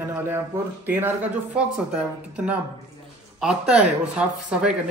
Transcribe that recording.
आने वाले हैं आपको। और 10R का जो फॉक्स होता है वो कितना आता है और साफ सफाई करने।